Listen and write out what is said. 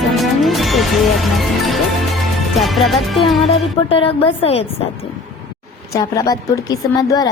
News કે જોઈએ આજના સમાચાર જાફરાબાદથી અમારા રિપોર્ટર અકબર સૈયદ સાથે. જાફરાબાદ પુરકી સમાજ દ્વારા.